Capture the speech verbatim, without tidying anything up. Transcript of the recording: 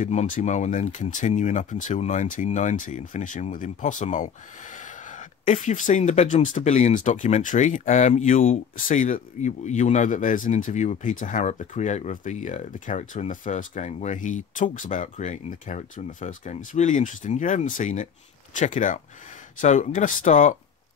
Monty Mole and then continuing up until nineteen ninety and finishing with Impossimole. If you've seen the Bedrooms to Billions documentary, um, you'll see that you, you'll know that there's an interview with Peter Harrap, the creator of the uh, the character in the first game, where he talks about creating the character in the first game. It's really interesting. If you haven't seen it, check it out. So I'm gonna start.